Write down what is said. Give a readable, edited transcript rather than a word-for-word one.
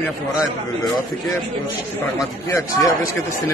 Μια φορά επιβεβαιώθηκε πως η πραγματική αξία βρίσκεται στην